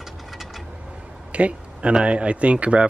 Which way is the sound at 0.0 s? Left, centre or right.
Centre.